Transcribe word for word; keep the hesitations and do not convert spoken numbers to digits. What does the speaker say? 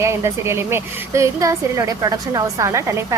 இந்த சீரியலையுமே. ஸோ இந்த சீரியலோடைய ப்ரொடக்ஷன் ஹவுஸான டெலிஃபே.